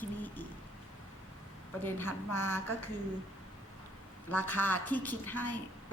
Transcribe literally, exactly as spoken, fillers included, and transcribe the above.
ที่นี่อีก ประเด็นถัดมาก็คือ ราคาที่คิดให้